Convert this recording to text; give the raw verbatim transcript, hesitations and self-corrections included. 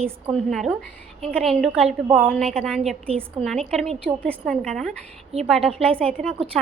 తీసుకుంటున్నారు. ఇంకా రెండు కలిపి బాగున్నాయి కదా అని చెప్పి తీసుకున్నాను. ఇక్కడ మీకు చూపిస్తున్నాను కదా, ఈ బటర్ఫ్లైస్ అయితే నాకు.